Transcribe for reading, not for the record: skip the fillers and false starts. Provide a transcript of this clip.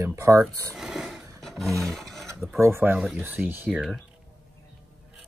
Imparts the profile that you see here.